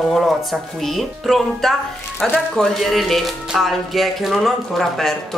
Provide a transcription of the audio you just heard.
Tavolozza qui, pronta ad accogliere le alghe che non ho ancora aperto.